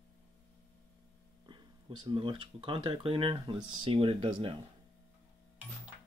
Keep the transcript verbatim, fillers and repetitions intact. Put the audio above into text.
With some electrical contact cleaner, let's see what it does now.